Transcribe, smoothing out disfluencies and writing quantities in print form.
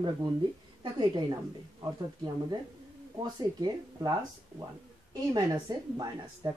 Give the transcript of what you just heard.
আমরা গুণ দিই, দেখো এটাই নামবে, অর্থাৎ কি আমাদের cosec a plus 1, এই মাইনাসের মাইনাস। দেখো।